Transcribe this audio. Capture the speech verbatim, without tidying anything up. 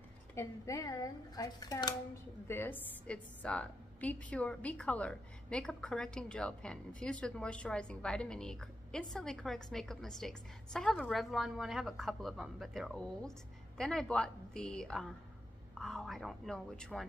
And then I found this. It's uh, Be Pure, Be Color Makeup Correcting Gel Pen, infused with moisturizing vitamin E, instantly corrects makeup mistakes. So I have a Revlon one. I have a couple of them, but they're old. Then I bought the, uh, oh, I don't know which one.